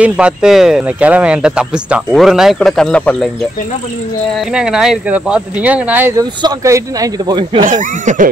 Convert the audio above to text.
பார்த்து அந்த கிழவன் என்கிட்ட தப்பிச்சிட்டான். ஒரு நாய் கூட கண்ணில் படல. இங்க என்ன பண்ணுவீங்க? என்ன அங்க நாய் இருக்கிறத பாத்துட்டீங்க, அங்க நாய் இருக்கிறது ஷாக் ஆயிட்டு நாய் கிட்ட போவீங்களா?